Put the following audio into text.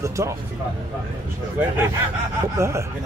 The top. Where is? Up there.